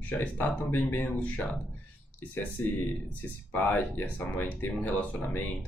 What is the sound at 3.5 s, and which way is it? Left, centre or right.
Speech, left.